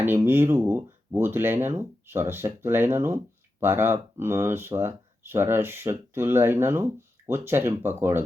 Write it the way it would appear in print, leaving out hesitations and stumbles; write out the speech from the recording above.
మీరు బూతులైనను స్వరశక్తులైనను స్వరశక్తులైనను ఉచ్చరింపకూడదు.